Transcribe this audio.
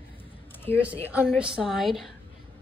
Here's the underside.